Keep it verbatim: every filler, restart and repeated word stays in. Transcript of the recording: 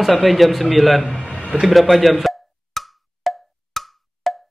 Sampai jam sembilan. Berarti berapa jam?